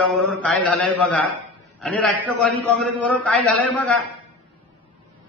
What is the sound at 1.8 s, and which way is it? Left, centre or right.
A man's voice, centre.